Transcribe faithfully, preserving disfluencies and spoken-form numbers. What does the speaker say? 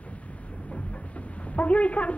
Oh, here he comes.